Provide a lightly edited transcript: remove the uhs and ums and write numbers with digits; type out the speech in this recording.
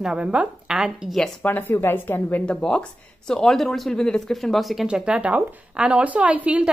November. And yes, one of you guys can win the box. So all the rules will be in the description box. You can check that out. And also I feel that